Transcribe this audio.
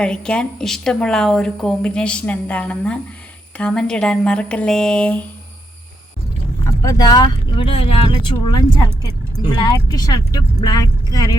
കഴിക്കാൻ ഇഷ്ടമുള്ള ആ ഒരു കോമ്പിനേഷൻ എന്താണെന്ന് കമന്റ് ഇടാൻ മറക്കല്ലേ. അപ്പോൾ ദാ ഇവിടെ ഒരാൾ ചുള്ളൻ ചെറുക്കൻ, ബ്ലാക്ക് ഷർട്ടും ബ്ലാക്ക്.